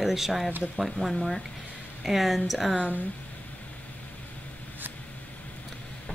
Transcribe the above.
Shy of the 0.1 mark. And